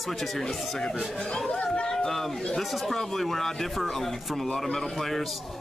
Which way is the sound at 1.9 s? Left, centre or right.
Centre.